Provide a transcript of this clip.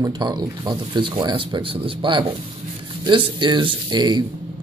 I'm going to talk about the physical aspects of this Bible. This is a